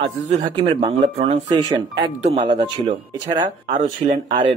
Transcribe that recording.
আজিজুল হাকিমের বাংলা প্রনাউন্সিয়েশন একদম আলাদা ছিল। এছাড়া আরো ছিলেন আর.